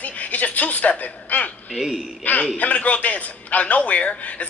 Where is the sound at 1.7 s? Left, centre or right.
Centre.